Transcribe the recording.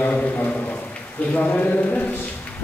Kamehlele met.